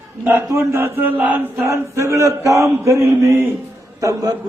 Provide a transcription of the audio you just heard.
नातवंडाचं लहान सहान सगळं काम करील मी. तंबाखू.